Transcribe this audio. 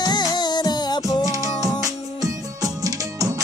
রে আপন।